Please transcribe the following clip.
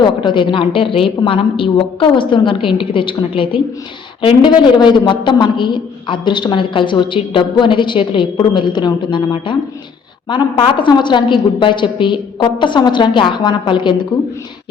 1వ తేదీన అంటే రేపు మనం ఈ ఒక్క వస్తువును కనుక ఇంటికి తెచ్చుకున్నట్లయితే 2025 మొత్తం మనకి అదృష్టం అనేది కలిసి వచ్చి డబ్బు అనేది చేతిలో ఎప్పుడూ మెదులుతూనే ఉంటుందన్నమాట. మనం పాత సంవత్సరానికి గుడ్ బై చెప్పి కొత్త సంవత్సరానికి ఆహ్వానం పలికేందుకు.